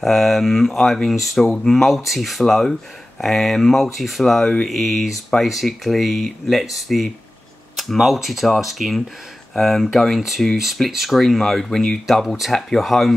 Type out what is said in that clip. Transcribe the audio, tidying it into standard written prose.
I've installed Multiflow, and Multiflow is basically lets the multitasking go into split screen mode when you double tap your home